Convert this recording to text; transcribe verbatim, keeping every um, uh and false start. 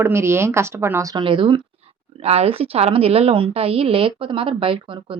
మీరు ఏం కష్టపడిన అవసరం లేదు. అలిసి చాలామంది ఇళ్లలో ఉంటాయి, లేకపోతే మాత్రం బయట కొనుక్కొని.